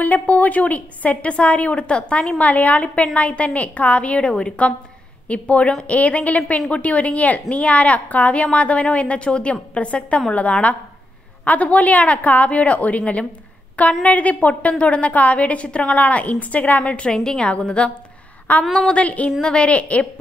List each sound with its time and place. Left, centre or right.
0.0 s a woman's voice: left
17.1 s a woman's voice: centre